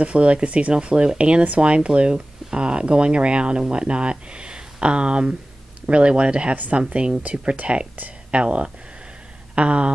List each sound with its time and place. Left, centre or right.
0.0 s speech: right
6.5 s speech: right
6.8 s speech: centre